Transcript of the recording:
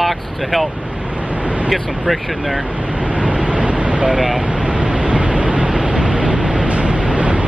To help get some friction there. But